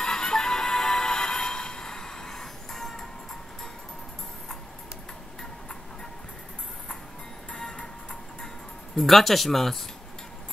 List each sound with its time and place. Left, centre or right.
0.0 s music: centre
7.5 s music: centre
8.9 s speech: centre